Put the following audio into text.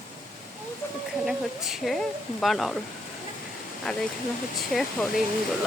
এখানে হচ্ছে বানর, আর এখানে হচ্ছে হরিণগুলো।